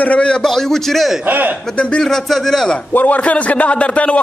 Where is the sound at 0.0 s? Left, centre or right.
Left.